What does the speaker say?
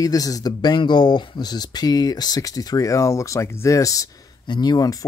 This is the Bengal. This is P63L. Looks like this. And you, unfortunately,